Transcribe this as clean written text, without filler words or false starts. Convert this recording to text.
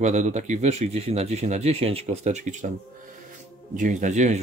Do takich wyższych 10 na 10 na 10 kosteczki, czy tam 9 na 9.